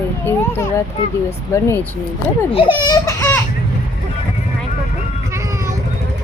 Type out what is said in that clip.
એવી તો વાત કોઈ દિવસ બને જ નહીં, બરાબર ને?